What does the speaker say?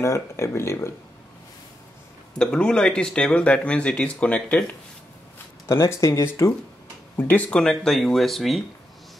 Available. The blue light is stable, that means it is connected. The next thing is to disconnect the USB.